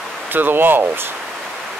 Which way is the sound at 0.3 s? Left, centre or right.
Right.